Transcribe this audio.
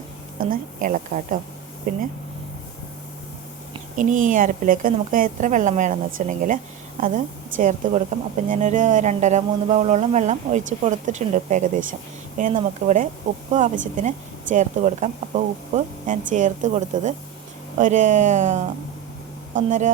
ഒന്ന് ഇളക്കാം കേട്ടോ. പിന്നെ ഇനി ഈ അരപ്പിലേക്ക് നമുക്ക് എത്ര വെള്ളം വേണമെന്ന് വെച്ചിട്ടുണ്ടെങ്കിൽ അത് ചേർത്ത് കൊടുക്കാം. അപ്പം ഞാനൊരു 2.5-3 ബൗളോളം വെള്ളം ഒഴിച്ച് കൊടുത്തിട്ടുണ്ട് ഇപ്പോൾ ഏകദേശം. പിന്നെ നമുക്കിവിടെ ഉപ്പ് ആവശ്യത്തിന് ചേർത്ത് കൊടുക്കാം. അപ്പോൾ ഉപ്പ് ഞാൻ ചേർത്ത് കൊടുത്തത് ഒരു 1.5.